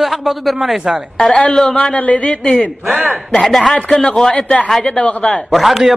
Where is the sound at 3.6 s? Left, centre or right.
Centre.